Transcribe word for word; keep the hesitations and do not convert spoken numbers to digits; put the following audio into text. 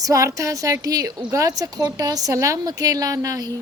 स्वार्थासाठी उगाच खोटा सलाम केला नाही.